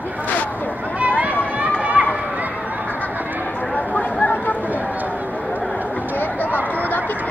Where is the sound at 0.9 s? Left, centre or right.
Right.